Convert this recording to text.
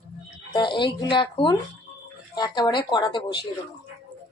তা এইগুলো এখন একেবারে কড়াতে বসিয়ে দেবো।